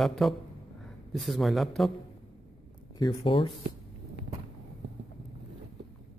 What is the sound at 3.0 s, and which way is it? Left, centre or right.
Speech, centre.